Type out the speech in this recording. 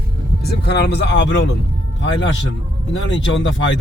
Bizim kanalımıza abunə olun, paylaşın. İnanın ki, onda fayda.